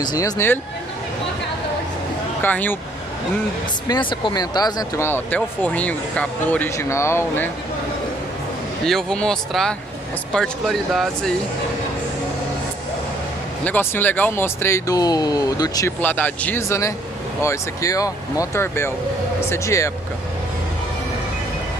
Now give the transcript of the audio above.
Nele. O carrinho dispensa comentários, né, turma? Até o forrinho do capô original, né? E eu vou mostrar as particularidades aí. Um negocinho legal, mostrei do tipo lá da Diza, né? Ó, esse aqui, ó, Motorbel. Esse é de época.